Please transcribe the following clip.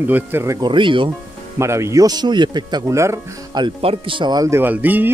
Este recorrido maravilloso y espectacular al Parque Saval de Valdivia.